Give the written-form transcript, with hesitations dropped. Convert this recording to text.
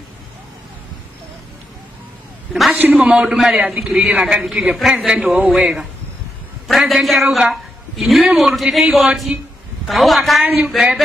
Na macio nĩmo maũndũ marĩa thikĩrĩirie na ngathikĩrĩria president o ũũ wega. President arauga inyuĩ mũrutĩte igoti kahũa kanyu mbembe.